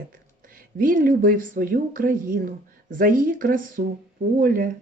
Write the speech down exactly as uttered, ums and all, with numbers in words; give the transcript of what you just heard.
Він любив свою Україну за її красу, поля.